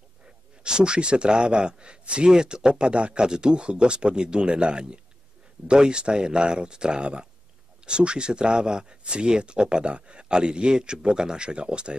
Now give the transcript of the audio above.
Suši se trava, cvijet opada kad duh Gospodnji dune na nj. Doista je narod trava. Suši se trava, cvijet opada, ali riječ Boga našega ostaje.